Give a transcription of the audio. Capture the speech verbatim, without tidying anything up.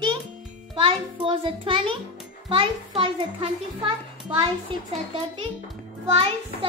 Five fours are twenty, five fives are twenty-five, five six are thirty, five.